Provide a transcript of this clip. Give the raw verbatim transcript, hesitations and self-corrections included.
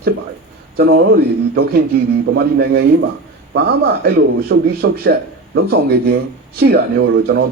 ဖြစ်ပါတယ်။ကျွန်တော်တို့ဒီဒေါခင်ကြည်ဒီဗမာပြည်နိုင်ငံရေးမှာဘာမှအဲ့လိုရှုပ်တီးရှုပ်ယှက်လုပ်ဆောင်ခဲ့ခြင်းရှိတာမျိုးတော့ကျွန်တော်။